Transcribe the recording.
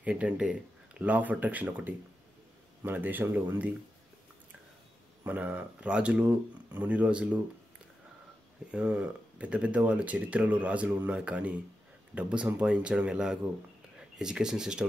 ఏంటంటే law of attraction ఒకటి మన దేశంలో ఉంది. మన రాజులు, మునిరాజులు, పెద్ద పెద్ద వాళ్ళు చరిత్రలో రాజులు ఉన్నారు. కానీ డబ్బు సంపాదించడం ఎలాగో ఎడ్యుకేషన్ సిస్టమ్.